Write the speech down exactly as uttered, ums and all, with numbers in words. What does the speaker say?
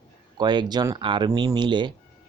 কয়েকজন আর্মি মিলে।